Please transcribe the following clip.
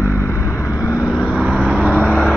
(no speech)